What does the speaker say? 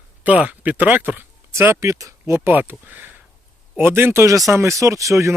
Та під трактор, ця під лопату. Один той же самий сорт, все.